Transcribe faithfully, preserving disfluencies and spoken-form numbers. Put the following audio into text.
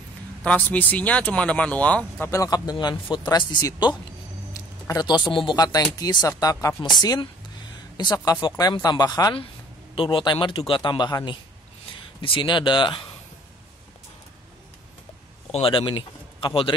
Transmisinya cuma ada manual, tapi lengkap dengan footrest di situ. Ada tuas membuka tangki serta kap mesin. Ini kap rem tambahan, turbo timer juga tambahan nih. Di sini ada, oh nggak ada mini, cup holder.